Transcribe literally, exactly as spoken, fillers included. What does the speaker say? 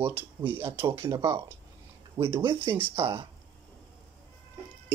What we are talking about. With the way things are,